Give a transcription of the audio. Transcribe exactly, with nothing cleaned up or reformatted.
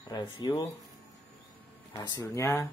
Review hasilnya.